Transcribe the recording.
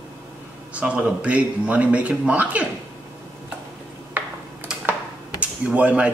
Sounds like a big money-making market. Your boy might